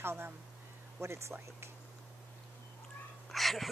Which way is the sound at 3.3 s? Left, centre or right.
Centre.